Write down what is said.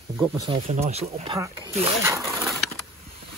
I've got myself a nice little pack here.